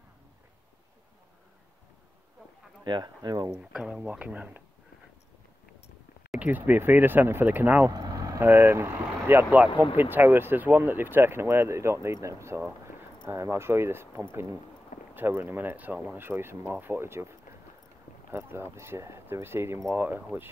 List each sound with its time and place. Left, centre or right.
2.8 s speech: right
3.5 s speech: centre
6.4 s speech: right
7.9 s vehicle: right
8.4 s speech: right
16.2 s speech: right